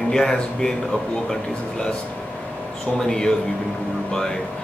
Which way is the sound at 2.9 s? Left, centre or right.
Centre.